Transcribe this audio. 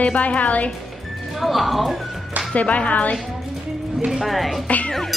Say bye, Hallie. Hello. Say bye, Hallie. Bye.